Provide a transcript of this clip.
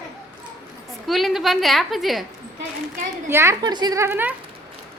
ಸ್ಕೂಲಿಂದ ಬಂದೆ ಅಪ್ಪಾಜಿ? ಯಾರು ಕೊಡ್ಸಿದ್ರ ಅದನ್ನ?